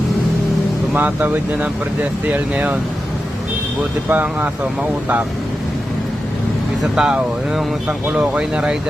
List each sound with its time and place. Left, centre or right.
0.9 s speech: right
4.1 s speech: right
6.9 s speech: centre